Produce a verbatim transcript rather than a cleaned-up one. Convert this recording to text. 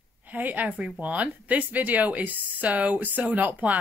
Hey everyone, this video is so, so not planned.